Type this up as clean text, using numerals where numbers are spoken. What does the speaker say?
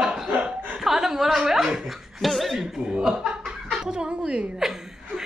발음 뭐라고요? 티슈 입고. 토종 한국인이네.